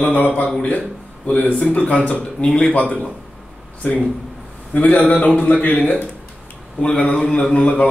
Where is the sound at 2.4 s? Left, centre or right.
Centre.